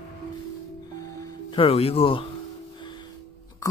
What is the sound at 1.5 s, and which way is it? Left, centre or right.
Speech, left.